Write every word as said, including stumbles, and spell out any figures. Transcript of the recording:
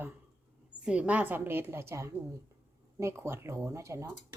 ซื้อมาสำเร็จแล้วจ้ะอืมในขวดโหลเนาะจ้ะเนาะ